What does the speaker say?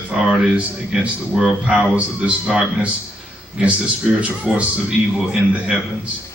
Authorities, against the world powers of this darkness, against the spiritual forces of evil in the heavens.